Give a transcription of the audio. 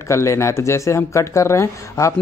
कर लेना है। तो जैसे हम कट कर रहे हैं, आपने।